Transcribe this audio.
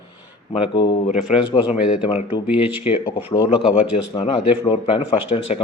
మనకు రెఫరెన్స్ కోసం ఏదైతే మనకు 2 BHK ఒక ఫ్లోర్లో కవర్ చేస్తున్నానో అదే floor plan first and second.